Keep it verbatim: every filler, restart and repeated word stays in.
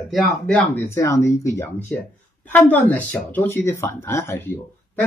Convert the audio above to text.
量量的这样的一个阳线，判断呢小周期的反弹还是有，但。